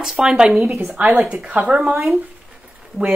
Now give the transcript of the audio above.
That's fine by me because I like to cover mine with